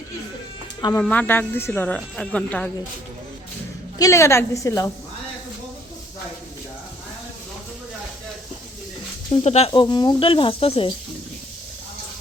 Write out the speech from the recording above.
আমার মা ডাক দিছিল এক ঘন্টা আগে। কি লেগা ডাক দিছিল? কিন্তু ও মুগ ডাল ভাজতেছে।